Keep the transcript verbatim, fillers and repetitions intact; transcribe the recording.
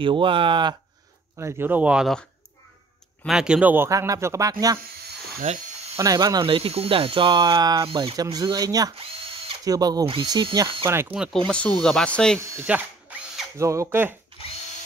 Thiếu uh, con này thiếu đầu bò rồi. Mai kiếm đầu bò khác nắp cho các bác nhá. Đấy, con này bác nào lấy thì cũng để cho bảy trăm rưỡi nhá, chưa bao gồm phí ship nhá. Con này cũng là Komatsu G ba C, được chưa? Rồi ok.